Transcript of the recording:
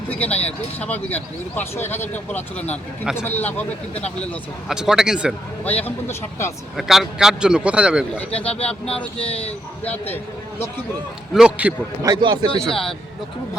দিকে নাই আর কি, স্বাভাবিক আর কি। ওই 500-1000 টাকা বলা চলে না আর কি। কিনতে পারলে লাভ হবে, কিনতে না পারলে লস হবে। আচ্ছা, কটা কিনছেন? ভাই, এখন পর্যন্ত 7টা আছে। কার কার জন্য, কোথায় যাবে এগুলো? এটা যাবে আপনার ওই যে ইয়াতে, লক্ষ্মীপুরে। লক্ষ্মীপুর। ভাই তো আছে পিছনে। লক্ষ্মীপুর।